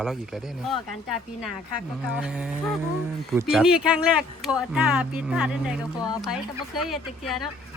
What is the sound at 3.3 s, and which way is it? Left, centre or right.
Speech, centre.